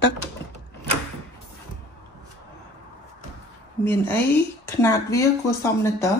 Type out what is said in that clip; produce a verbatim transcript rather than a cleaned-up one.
ទឹកមានអីខ្នាតវាគួរសមណាស់តើ។